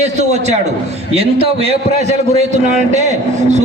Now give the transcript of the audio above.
చేస్తూ వచ్చాడు. ఎంత వ్యయప్రయాసాలకు గురవుతున్నాడంటే.